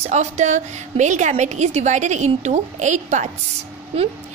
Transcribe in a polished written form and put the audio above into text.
Of the male gamete is divided into 8 parts.